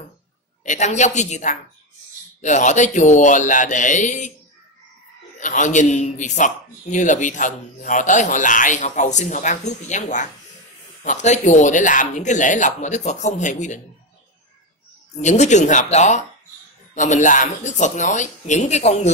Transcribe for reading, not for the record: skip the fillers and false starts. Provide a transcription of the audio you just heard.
Để tăng giáo kia chư tăng. Rồi họ tới chùa là để họ nhìn vị Phật như là vị thần, họ tới họ lại, họ cầu xin, họ ban phước thì giáng quả. Hoặc tới chùa để làm những cái lễ lộc mà Đức Phật không hề quy định. Những cái trường hợp đó mà mình làm, Đức Phật nói những cái con người.